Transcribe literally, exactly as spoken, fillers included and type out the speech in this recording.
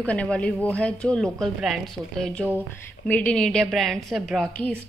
करने वाली वो है जो लोकल ब्रांड्स होते हैं, जो made in India brands है ब्रा की। इस।